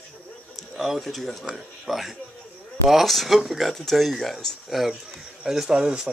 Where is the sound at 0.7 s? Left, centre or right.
Centre.